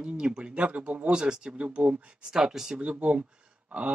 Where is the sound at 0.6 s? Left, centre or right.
Right.